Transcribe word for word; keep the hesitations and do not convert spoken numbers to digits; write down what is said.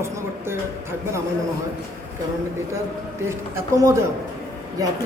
প্রশ্ন করতে থাকবেন আমার মনে হয়, কারণ এটার টেস্ট এত মজা যে আপনি।